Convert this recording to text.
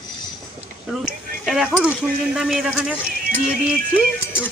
এই দেখো রসুন কিন্তু আমি এখানে দিয়ে দিয়েছি।